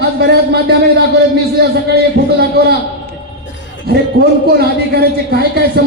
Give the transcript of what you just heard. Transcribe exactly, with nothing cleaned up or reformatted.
आज बऱ्याच माध्यमाने दाखवले, मी सुद्धा सकाळी एक फोटो दाखवला. अरे, कोण कोण अधिकाऱ्याचे काय काय?